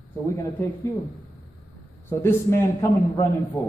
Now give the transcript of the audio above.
So we're going to take you. So this man coming running forward.